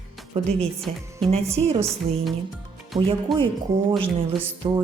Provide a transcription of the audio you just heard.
Подивіться, і на цій рослині, у якої кожний листочок.